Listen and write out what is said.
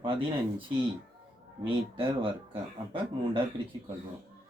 15 metre வர்க்கம். அப்போ மூண்டாக பிரித்து கொள்வோம்.